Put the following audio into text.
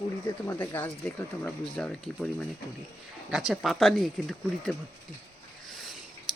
কুড়িতে তোমাদের গাছ দেখলে তোমরা বুঝতে পারবে কী পরিমাণে কুড়ি। গাছে পাতা নেই কিন্তু কুড়িতে ভর্তি।